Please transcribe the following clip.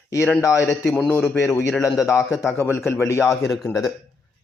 2300 பேர் உயிரிழந்ததாக தகவல்கள் வெளியாகியிருக்கின்றது.